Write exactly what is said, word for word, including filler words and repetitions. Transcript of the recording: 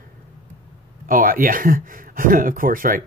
Oh, uh, yeah, of course, right.